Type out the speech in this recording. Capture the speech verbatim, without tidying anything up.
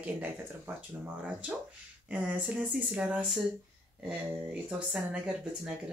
እንዳይፈጥርባችሁ ነው ማወራቸው። ስለዚህ ስለ ራስህ የተወሰነ ነገር ብትነግረን።